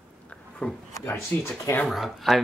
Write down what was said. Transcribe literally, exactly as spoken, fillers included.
From I see it's a camera. I'm